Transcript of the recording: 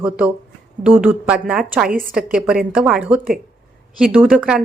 होतो. दूध उत्पादनात 40% पर्यंत वाढ होते. ही दूध क्रांती.